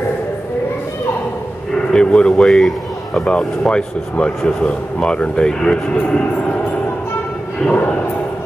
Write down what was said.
It would have weighed about twice as much as a modern-day grizzly.